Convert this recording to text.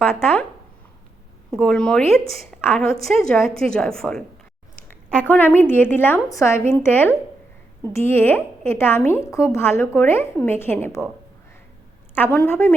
পাতা, গোলমরিচ আর হচ্ছে জয়ত্রী জয়ফল। এখন আমি দিয়ে দিলাম সয়াবিন তেল। দিয়ে এটা আমি খুব ভালো করে মেখে নেব। এমনভাবে।